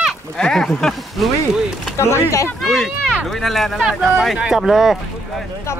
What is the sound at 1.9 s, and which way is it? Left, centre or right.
Speech, left.